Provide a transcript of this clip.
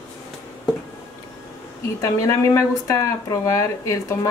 Y también a mí me gusta probar el tomate.